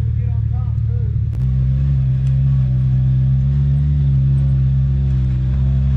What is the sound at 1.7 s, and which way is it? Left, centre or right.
Vehicle, centre.